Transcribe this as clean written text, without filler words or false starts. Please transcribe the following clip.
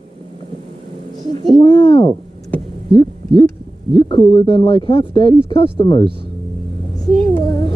Wow, you're cooler than like half Daddy's customers.